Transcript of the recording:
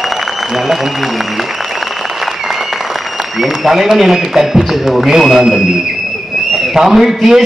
நல்லா கவனிக்கணும் தம்பி. என் தலைவன் எனக்கு கற்பிச்சது ஒன்னே ஒண்ணுதான் தம்பி, தமிழ்.